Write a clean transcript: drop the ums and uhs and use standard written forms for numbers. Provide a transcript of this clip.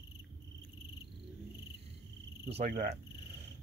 Just like that.